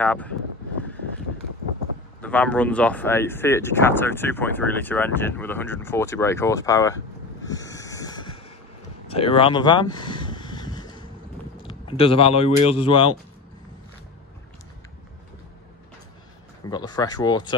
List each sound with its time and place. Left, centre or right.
0.0 s speech: centre
2.2 s speech: centre
7.4 s snort: centre
9.0 s a sound: centre
11.6 s speech: centre
16.6 s speech: centre